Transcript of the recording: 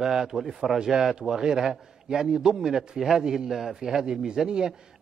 والإفراجات وغيرها، يعني ضمنت في هذه الميزانية.